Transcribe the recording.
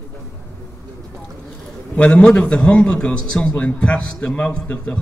Where the mud of the Humber goes tumbling past the mouth of the